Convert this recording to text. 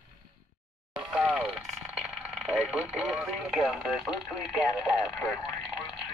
Good evening and a good weekend.